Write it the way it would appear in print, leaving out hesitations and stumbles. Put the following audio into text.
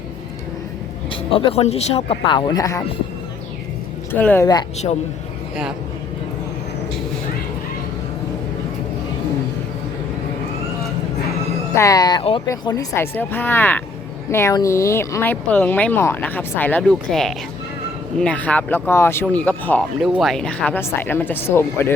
โอ๊ตเป็นคนที่ชอบกระเป๋านะครับ ก็เลยแวะชมนะครับ แต่โอ๊ตเป็นคนที่ใส่เสื้อผ้า แนวนี้ไม่เปิงไม่เหมาะนะครับ ใส่แล้วดูแก่ นะครับ แล้วก็ช่วงนี้ก็ผอมด้วยนะครับ ถ้าใส่แล้วมันจะโทรมกว่าเดิม